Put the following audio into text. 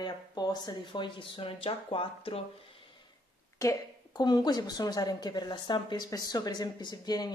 Apposta dei fogli che sono già a 4, che comunque si possono usare anche per la stampa. Io spesso, per esempio, se viene